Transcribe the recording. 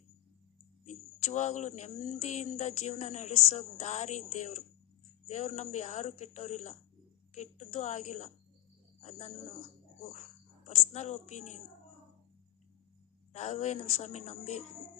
ನಿಜವಾಗ್ಲೂ ನೆಮ್ಮದಿಯಿಂದ ಜೀವನ ನಡೆಸೋಕೆ ದಾರಿ ದೇವರು. ದೇವ್ರು ನಂಬಿ ಯಾರೂ ಕೆಟ್ಟವರಿಲ್ಲ, ಕೆಟ್ಟದ್ದು ಆಗಿಲ್ಲ. ಅದು ನನ್ನ ಪರ್ಸ್ನಲ್ ಒಪಿನಿಯನ್. ರಾಘವೇಂದ್ರ ಸ್ವಾಮಿ ನಂಬಿ.